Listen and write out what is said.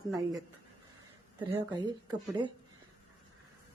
नाही आहेत. तर ह्या काही कपडे.